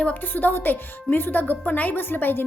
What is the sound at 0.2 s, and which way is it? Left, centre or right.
A woman's voice, left.